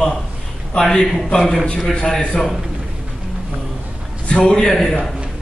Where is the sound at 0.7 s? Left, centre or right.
Centre.